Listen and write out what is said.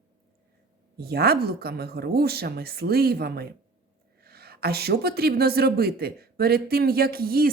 Яблуками, грушами, сливами. А що потрібно зробити перед тим, як їсти?